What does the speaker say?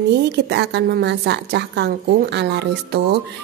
Ini kita akan memasak cah kangkung ala resto.